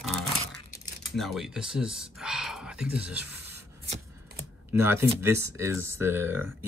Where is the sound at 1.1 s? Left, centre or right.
Centre.